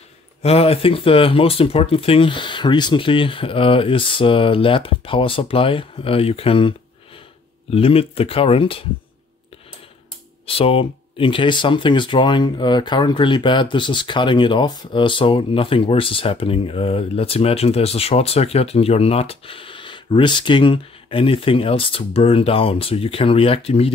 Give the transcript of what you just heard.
I think the most important thing recently is lab power supply. You can limit the current. So in case something is drawing current really bad, this is cutting it off, so nothing worse is happening. Let's imagine there's a short circuit and you're not risking anything else to burn down. So you can react immediately.